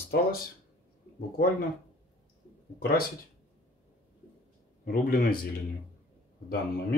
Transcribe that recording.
Осталось буквально украсить рубленой зеленью. В данный момент.